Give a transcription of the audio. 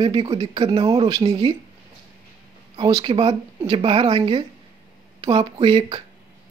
भी कोई दिक्कत ना हो रोशनी की। और उसके बाद जब बाहर आएंगे तो आपको एक।